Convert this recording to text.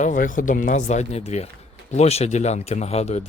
Та виходом на задній двір. Площа ділянки, нагадую,